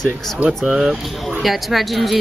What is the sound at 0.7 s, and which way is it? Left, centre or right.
Speech, centre.